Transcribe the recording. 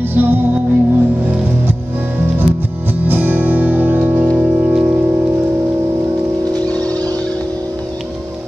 Own.